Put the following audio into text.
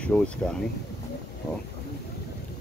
Show esse carro, hein? Ó.